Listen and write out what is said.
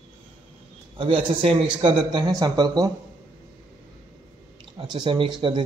अभी अच्छे से मिक्स कर देते हैं सैंपल को, अच्छे से मिक्स कर दीजिए।